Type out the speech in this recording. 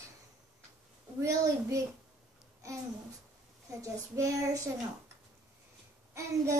Really big animals, such as bears and elk. And the